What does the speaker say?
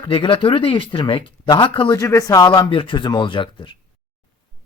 Regülatörü değiştirmek daha kalıcı ve sağlam bir çözüm olacaktır.